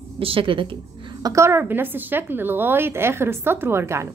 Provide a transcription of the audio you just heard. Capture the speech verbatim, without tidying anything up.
بالشكل ده كده. أكرر بنفس الشكل لغاية آخر السطر وارجع له.